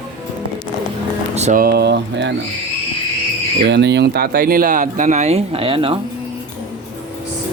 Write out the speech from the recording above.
So, ayan oh. Ayan yung tatay nila at nanay. Ayan oh.